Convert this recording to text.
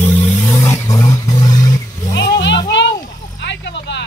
Tá bom! Ai, que.